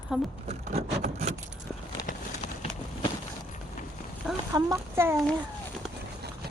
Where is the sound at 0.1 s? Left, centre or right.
Centre.